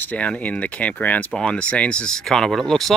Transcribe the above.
Down in the campgrounds behind the scenes, this is kind of what it looks like.